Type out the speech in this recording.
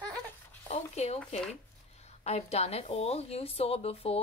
Okay. I've done it all. You saw before.